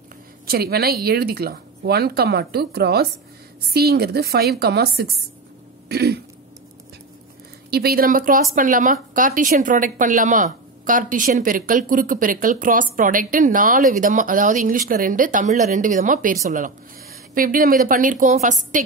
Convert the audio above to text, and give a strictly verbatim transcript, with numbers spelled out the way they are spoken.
சரி, வேணா எழுதிக்கலாம். One comma two cross சிங்கிறது five comma six. இப்போ இது நம்ம கிராஸ் பண்ணலாமா? கார்டீசியன் ப்ராடக்ட் பண்ணலாமா? கார்டீசியன் பெருக்கல், குறுக்கு பெருக்கல், கிராஸ் ப்ராடக்ட் நாலு விதமா, அதாவது இங்கிலீஷ்ல ரெண்டு, தமிழ்ல ரெண்டு விதமா பேர் சொல்லலாம். இப்போ எப்படி நம்ம இதை பண்ணிருக்கோம்? ஃபர்ஸ்ட்.